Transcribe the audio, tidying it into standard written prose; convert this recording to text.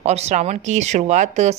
और श्रावण की शुरुआत।